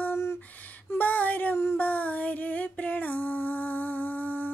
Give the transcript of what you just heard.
बारंबार प्रणाम।